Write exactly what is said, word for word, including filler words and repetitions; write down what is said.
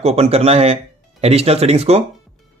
Open करना है additional settings को।